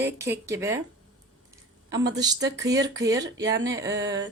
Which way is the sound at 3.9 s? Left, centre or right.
Right.